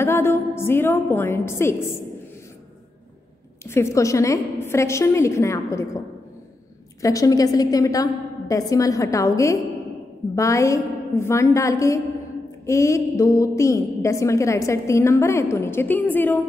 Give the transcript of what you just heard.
लगा दो, 0.6। Fifth question है, फ्रैक्शन में लिखना है आपको। देखो फ्रैक्शन में कैसे लिखते हैं बेटा, डेसिमल हटाओगे बाय 1 डाल के, 1 2 3, डेसिमल के right side 3 number है तो नीचे 3 0।